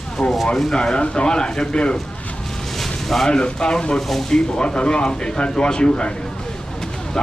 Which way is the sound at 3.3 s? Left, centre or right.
Left.